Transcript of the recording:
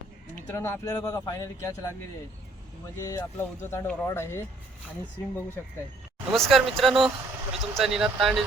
मित्रांनो, आपल्याला बघा फायनली कॅच लागलेली आहे. म्हणजे आपला उजवा तांडव रॉड आहे आणि स्विम बघू शकताय. नमस्कार मित्रांनो, मी तुमचा निनाद तांडेल.